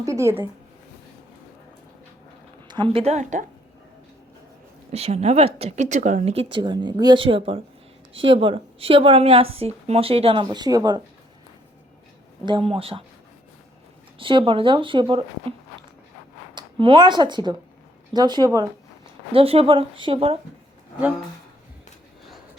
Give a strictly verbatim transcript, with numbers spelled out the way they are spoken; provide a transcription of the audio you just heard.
হাম্পি দিয়ে দে, হাম্পি দাও একটা। শোনা বাচ্চা, কিচ্ছু করনি, কিচ্ছু করনি, গিয়ে শুয়ে পড়ো, শুয়ে পড়ো, শুয়ে পড়ো, আমি আসছি, মশারি টানাবো, শুয়ে পড়ো। যাও মশা, শুয়ে পড়ো, যাও শুয়ে পড়ো। মশা ছিল, যাও শুয়ে পড়ো, যাও শুয়ে পড়ো, শুয়ে পড়ো, যাও।